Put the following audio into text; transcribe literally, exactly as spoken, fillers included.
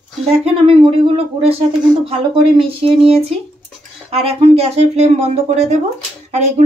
দেখেন আমি মুড়িগুলো গুড়ের সাথে কিন্তু ভালো করে মিশিয়ে নিয়েছি। আর এখন গ্যাসের ফ্লেম বন্ধ করে দেব। আর এগুলো।